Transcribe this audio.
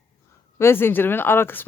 Ve zincirimin ara kısmı.